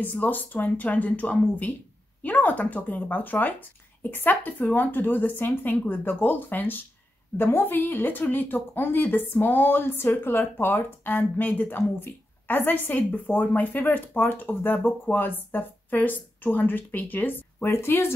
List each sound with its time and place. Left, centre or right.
0.0 s speech: left
17.6 s speech: left